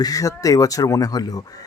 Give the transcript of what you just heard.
বিশেষত্ব এবছর মনে হলো।